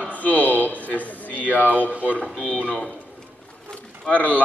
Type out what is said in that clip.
So se sia opportuno parlare.